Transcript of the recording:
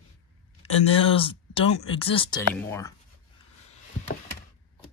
And those don't exist anymore.